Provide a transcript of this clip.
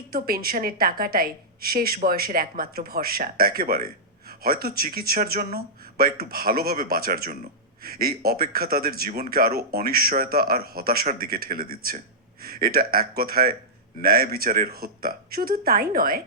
তো পেনশনের টাকাটাই শেষ বয়সের একমাত্র ভরসা। একেবারে। হয়তো চিকিৎসার জন্য বা একটু ভালোভাবে বাঁচার জন্য। এই অপেক্ষা তাদের জীবনকে আরও অনিশ্চয়তা আর হতাশার দিকে ঠেলে দিচ্ছে। এটা এক কথায় ন্যায় বিচারের হত্যা। শুধু তাই নয়।